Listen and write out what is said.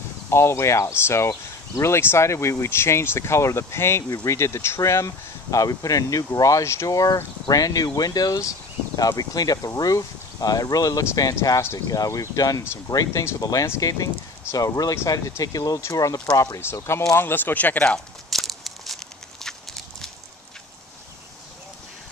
All the way out. So really excited. We changed the color of the paint, we redid the trim, we put in a new garage door, brand new windows, we cleaned up the roof. It really looks fantastic. We've done some great things with the landscaping, so really excited to take you a little tour on the property. So come along, let's go check it out.